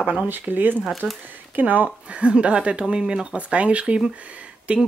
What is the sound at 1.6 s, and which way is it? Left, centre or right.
Speech, right.